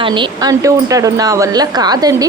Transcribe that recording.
అని అంటూ ఉంటాడు. నా వల్ల కాదండి.